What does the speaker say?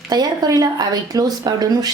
તૈયાર કરેલા આ વેઇટ લોસ પાવડરનું.